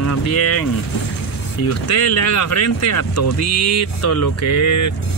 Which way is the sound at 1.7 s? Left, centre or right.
Left.